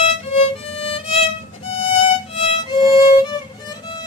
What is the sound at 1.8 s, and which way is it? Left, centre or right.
Music, left.